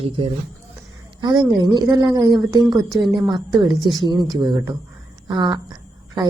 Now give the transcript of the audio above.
ഇരിക്കുമായിരുന്നു. അതും കഴിഞ്ഞ് ഇതെല്ലാം കഴിഞ്ഞപ്പോഴത്തേക്കും കൊച്ചു എന്നെ മത്ത് പിടിച്ച് ക്ഷീണിച്ചു പോയി കേട്ടോ. ആ ഫ്രൈ.